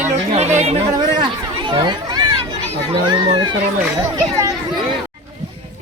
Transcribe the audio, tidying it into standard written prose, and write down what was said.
आपल्या अजून मागे सरावं लागेल ना.